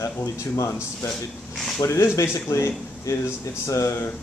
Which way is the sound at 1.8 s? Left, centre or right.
Left.